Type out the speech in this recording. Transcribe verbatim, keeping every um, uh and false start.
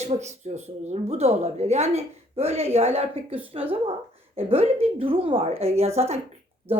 istiyorsunuzdur. Bu da olabilir. Yani böyle yaylar pek gözükmez ama böyle bir durum var. Ya zaten.